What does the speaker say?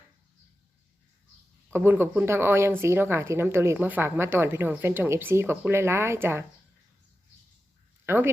ขอบคุณขอบคุณทางอยังสีเนาะค่ะ ที่นำตัวเลขมาฝากมาตอนพี่น้องแฟนช่อง FC ขอบคุณหลายๆจ้ะ เอาพี่